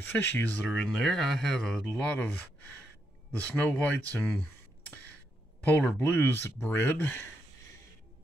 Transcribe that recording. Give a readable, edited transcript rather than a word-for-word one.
Fishies that are in there. I have a lot of the snow whites and polar blues that bred.